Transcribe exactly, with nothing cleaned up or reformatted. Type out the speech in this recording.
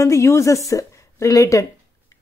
வந்து uses related.